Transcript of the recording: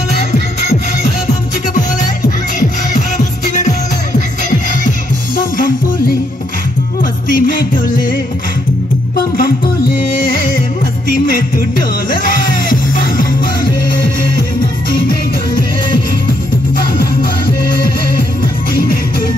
बम चिक बोले, मस्ती में डोले, बम बम बोले मस्ती में डोले, बम बम बोले मस्ती में तू डोले। बम बम बोले मस्ती में डोले, बम बम बोले मस्ती में तू।